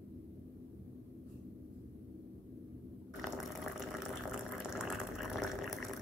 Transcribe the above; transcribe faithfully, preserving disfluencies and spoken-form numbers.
(no speech)